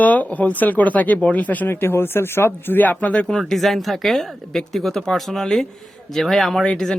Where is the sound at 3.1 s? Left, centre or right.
Left.